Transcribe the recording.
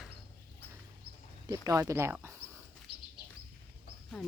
เรียบร้อยไปแล้ว